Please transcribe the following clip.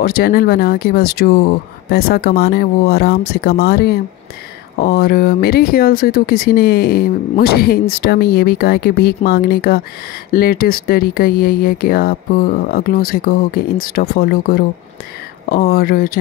और चैनल बना के बस जो पैसा कमाना है वो आराम से कमा रहे हैं। और मेरे ख़्याल से तो किसी ने मुझे इंस्टा में ये भी कहा है कि भीख मांगने का लेटेस्ट तरीका यही है कि आप अगलों से कहो कि इंस्टा फॉलो करो और।